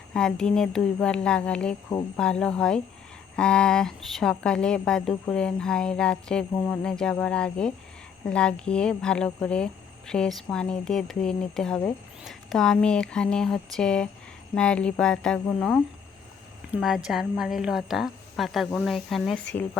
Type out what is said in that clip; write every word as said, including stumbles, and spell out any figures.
দিনে দুইবার লাগালে খুব ভালো হয়। সকালে বা দুপুরে হয় রাত্রে ঘুমোতে যাবার আগে লাগিয়ে ভালো করে ফ্রেশ পানি দিয়ে ধুয়ে নিতে হবে। তো আমি এখানে হচ্ছে ম্যালি পাতাগুলো বা জার্মানি লতা পাতাগুলো এখানে শিল।